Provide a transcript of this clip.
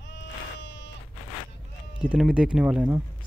जितने भी देखने वाले हैं ना।